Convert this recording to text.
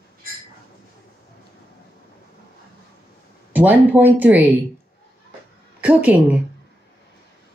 1.3. Cooking.